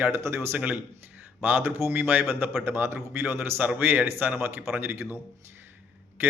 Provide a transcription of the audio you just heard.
അടുത്ത ദിവസങ്ങളിൽ മാതൃഭൂമിയുമായി ബന്ധപ്പെട്ട് മാതൃഭൂമിയിൽ വന്നൊരു സർവേയെ അടിസ്ഥാനമാക്കി പറഞ്ഞിരിക്കുന്നു.